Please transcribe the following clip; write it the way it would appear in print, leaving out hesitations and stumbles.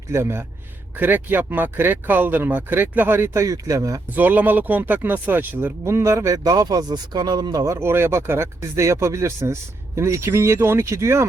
Yükleme, crack yapma, crack kaldırma, crackli harita yükleme, zorlamalı kontak nasıl açılır? Bunlar ve daha fazlası kanalımda var. Oraya bakarak siz de yapabilirsiniz. Şimdi 2007 12 diyor ama.